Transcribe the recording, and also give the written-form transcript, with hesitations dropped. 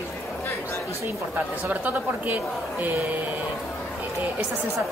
Iso é importante, sobre todo porque esa sensación.